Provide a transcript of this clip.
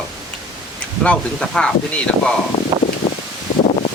เล่าถึงสภาพที่นี่แล้วก็